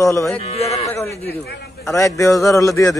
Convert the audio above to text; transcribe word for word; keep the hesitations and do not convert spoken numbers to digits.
হলো ভাই? এক দুই হাজার টাকা হলে দিয়ে দেবো। আর এক দুই হাজার হলে দিয়ে।